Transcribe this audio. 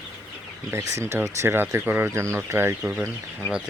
ভ্যাকসিনটা হচ্ছে রাতে করার জন্য ট্রাই করবেন, রাতে।